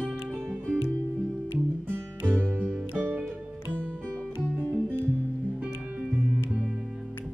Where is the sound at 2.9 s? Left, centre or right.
Right.